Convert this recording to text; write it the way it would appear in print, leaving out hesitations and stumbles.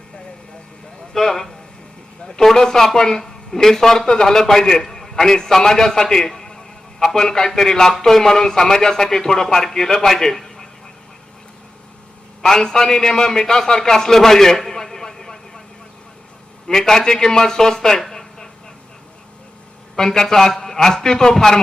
तर थोडस आपण निस्वार्थ झालं पाहिजे आणि समाजासाठी आपण काहीतरी लागतोय म्हणून समाजासाठी थोडंफार केलं पाहिजे. माणसाने नेहमी मिठासारखं असलं पाहिजे. मिठाची किंमत स्वस्त आहे, पण त्याचं अस्तित्व फार.